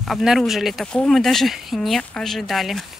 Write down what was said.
Обнаружили. Такого мы даже не ожидали.